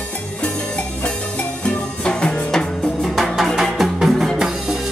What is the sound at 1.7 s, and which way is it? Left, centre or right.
Music, centre.